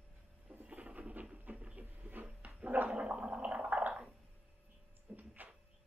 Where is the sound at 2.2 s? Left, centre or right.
Right.